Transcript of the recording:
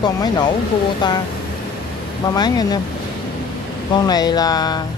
Con máy nổ Kubota ba máy nha anh em. Con này là